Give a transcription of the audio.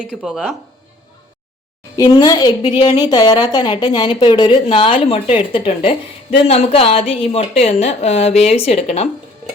പോകാം. ഇന്ന് എഗ് ബിരിയാണി തയ്യാറാക്കാനായിട്ട് ഞാനിപ്പോൾ ഇവിടെ ഒരു 4 മുട്ട എടുത്തിട്ടുണ്ട്. ഇത് നമുക്ക് ആദ്യം ഈ മുട്ടയൊന്ന് വേവിച്ചെടുക്കണം.